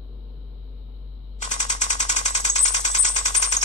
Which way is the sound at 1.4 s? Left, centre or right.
Left.